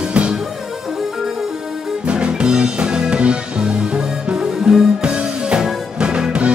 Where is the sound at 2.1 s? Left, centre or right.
Right.